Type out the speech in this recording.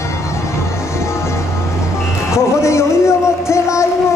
ここで余裕を持ってラインを。